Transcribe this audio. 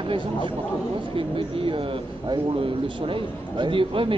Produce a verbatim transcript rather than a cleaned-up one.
Raison, je sais pas trop quoi, ce qu'il me dit euh, pour le, le soleil. Je dis, ouais, mais.